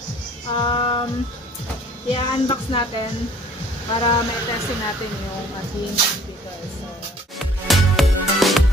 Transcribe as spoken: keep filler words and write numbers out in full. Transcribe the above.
Um, i-unbox natin para ma-testing natin yung ating speaker. So,